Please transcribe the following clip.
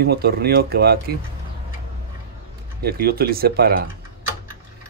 Mismo tornillo que va aquí, el que yo utilicé para.